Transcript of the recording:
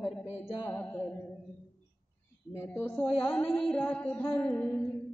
घर पे जाकर। मैं तो सोया नहीं रात भर।